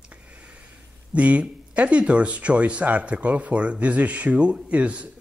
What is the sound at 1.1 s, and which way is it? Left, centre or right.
Speech, right.